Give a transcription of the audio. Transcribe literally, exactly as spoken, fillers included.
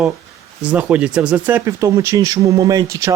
Знаходяться в зацепі в тому чи іншому моменті часу.